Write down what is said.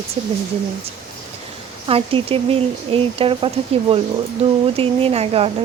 ভেজে নিয়েছে। আর টি টেবিল এইটার কথা কি বলবো, 2-3 দিন আগে অর্ডার।